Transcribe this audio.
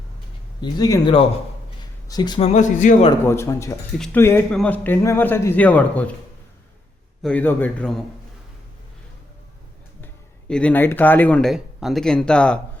ఈజీగా ఇందులో 6 మెంబర్స్ ఈజీగా పడుకోవచ్చు మంచిగా. 6 to 8 members, 10 members అయితే ఈజీగా పడుకోవచ్చు. సో ఇదో బెడ్రూము. ఇది నైట్ ఖాళీగా ఉండే, అందుకే ఇంత.